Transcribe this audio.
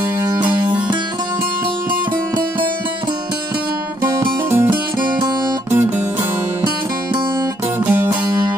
(no speech)